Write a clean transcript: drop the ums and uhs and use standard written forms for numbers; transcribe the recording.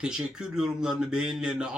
Teşekkür yorumlarını, beğenilerini.